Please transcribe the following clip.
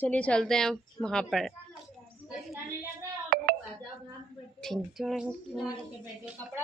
चलिए चलते हैं वहाँ पर।